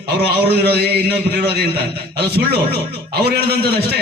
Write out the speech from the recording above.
ಅವರು ವಿರೋಧಿ, ಇನ್ನೊಬ್ರು ವಿರೋಧಿ ಅಂತ. ಅದು ಸುಳ್ಳು. ಅವ್ರು ಹೇಳ್ದಂಥದ್ದು ಅಷ್ಟೇ.